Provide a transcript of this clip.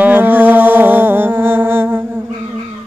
Mloog.